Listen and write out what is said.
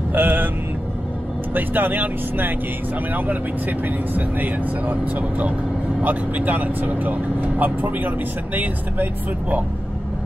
But it's done. The only snag is, I mean, I'm going to be tipping in St Neots at like 2 o'clock. I could be done at 2 o'clock. I'm probably going to be St Neots to Bedford, what?